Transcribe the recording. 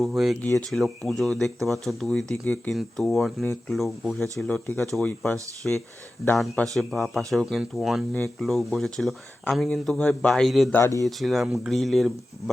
হয়ে গিয়েছিল পুজো। দেখতে পাচ্ছ দুই দিকে কিন্তু অনেক লোক বসেছিল, ঠিক আছে? ওই পাশে, ডান পাশে, বা পাশেও কিন্তু অনেক লোক বসেছিল। আমি কিন্তু ভাই বাইরে দাঁড়িয়েছিলাম গ্রিলের।